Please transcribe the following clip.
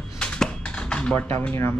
बट्टा पनि राम्रो।